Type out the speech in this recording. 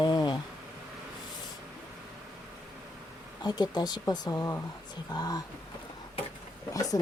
했겠다 싶어서 제가 해서.